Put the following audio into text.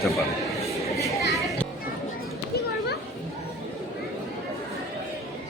পারো।